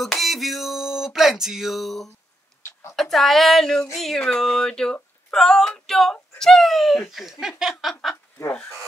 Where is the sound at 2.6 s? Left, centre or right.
Left.